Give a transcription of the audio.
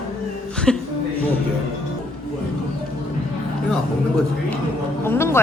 먹을게요. 이거 안 먹는 거지? 먹는 거야.